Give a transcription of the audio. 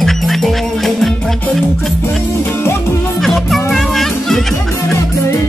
បងបងពេញចិត្តស្រីបងមានប្រាប់ថា។